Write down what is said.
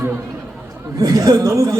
너무.